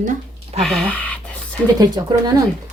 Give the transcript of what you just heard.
봐봐요. 이제 됐죠. 그러면은.